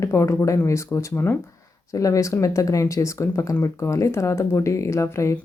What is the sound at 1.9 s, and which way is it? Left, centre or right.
Speech, left.